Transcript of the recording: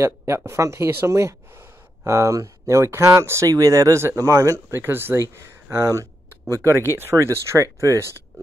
Out the front here somewhere. Now we can't see where that is at the moment because we've got to get through this track first.